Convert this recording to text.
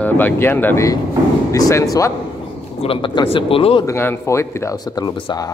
Bagian dari desain SWAT ukuran 4x10 dengan void tidak usah terlalu besar.